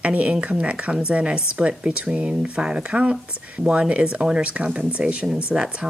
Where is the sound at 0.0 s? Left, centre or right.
Right.